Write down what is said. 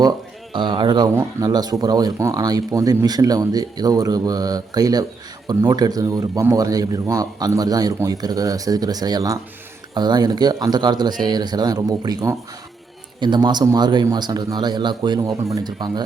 அழகாகவும் நல்லா சூப்பராகவும் இருக்கும். ஆனால் இப்போ வந்து மிஷினில் வந்து ஏதோ ஒரு கையில் ஒரு நோட்டு எடுத்து ஒரு பொம்மை வரைஞ்சா எப்படி இருக்கும், அந்த மாதிரி தான் இருக்கும் இப்போ இருக்கிற செதுக்கிற சிலையெல்லாம். அதுதான் எனக்கு அந்த காலத்தில் செய்கிற சிலை தான் ரொம்ப பிடிக்கும். இந்த மாதம் மார்கழி மாதன்றதுனால எல்லா கோயிலும் ஓப்பன் பண்ணி வச்சுருப்பாங்க.